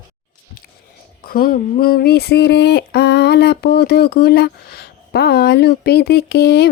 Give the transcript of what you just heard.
కొమ్ము విసిరే ఆల పొదుగుల పాలు పిదికే.